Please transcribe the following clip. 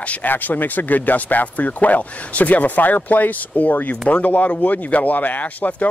Ash actually makes a good dust bath for your quail. So if you have a fireplace or you've burned a lot of wood and you've got a lot of ash left over,